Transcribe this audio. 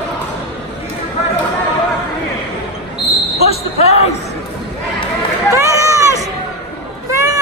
Push the pace! Finish!